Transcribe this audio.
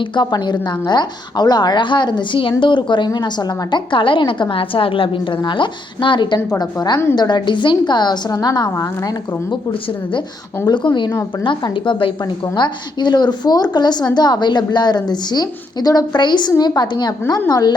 யூனிக்காக பண்ணியிருந்தாங்க. அவ்வளோ அழகாக இருந்துச்சு. எந்த ஒரு குறையுமே நான் சொல்ல மாட்டேன். கலர் எனக்கு மேட்ச் ஆகலை அப்படின்றதுனால நான் ரிட்டன் போட போகிறேன். இதோட டிசைன்காசரம் தான் நான் வாங்கினேன். எனக்கு ரொம்ப பிடிச்சிருந்தது. உங்களுக்கும் வேணும் அப்படின்னா கண்டிப்பாக பை பண்ணிக்கோங்க. இதில் ஒரு 4 கலர்ஸ் வந்து அவைலபிளாக இருந்துச்சு. இதோட ப்ரைஸுமே பார்த்தீங்க அப்படின்னா நல்ல.